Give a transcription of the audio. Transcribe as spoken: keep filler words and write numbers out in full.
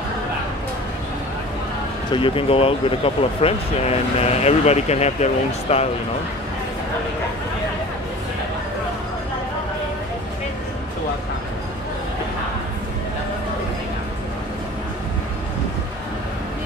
So you can go out with a couple of friends and uh, everybody can have their own style, you know.